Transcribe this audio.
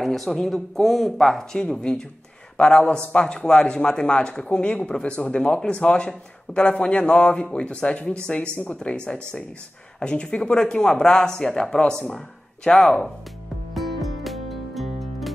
Carinha sorrindo, compartilhe o vídeo. Para aulas particulares de matemática comigo, professor Demóclis Rocha, o telefone é 987265376. A gente fica por aqui, um abraço e até a próxima. Tchau!